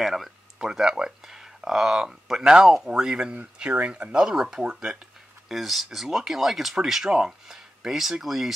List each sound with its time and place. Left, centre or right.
0.0 s speech: centre